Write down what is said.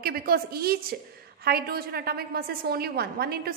Okay, because each hydrogen atomic mass is only 1. 1 into